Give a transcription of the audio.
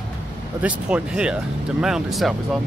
At this point here, the mound itself is on